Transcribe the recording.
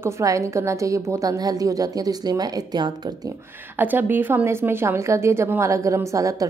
को फ्राई नहीं करना चाहिए, बहुत अनहेल्दी हो जाती हैं, तो इसलिए मैं एहतियात करती हूँ। अच्छा, बीफ हमने इसमें शामिल कर दिया। जब हमारा गरम मसाला।